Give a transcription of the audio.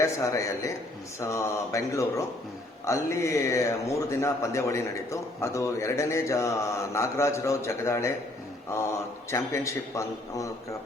SRI ಅಲ್ಲಿ ಬೆಂಗಳೂರು ಅಲ್ಲಿ 3 ದಿನ ಪಂದ್ಯಾವಳಿ ನಡೀತು. ಅದು ಎರಡನೇ ನಾಗರಾಜರಾವ್ ಜಗದಾಳೆ ಚಾಂಪಿಯನ್ಶಿಪ್.